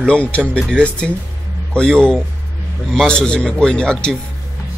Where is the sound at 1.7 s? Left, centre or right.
Centre.